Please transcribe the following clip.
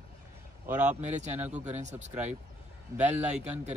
और आप मेरे चैनल को करें subscribe, bell icon करें।